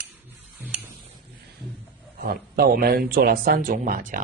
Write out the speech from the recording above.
好，那我们做了3种马甲。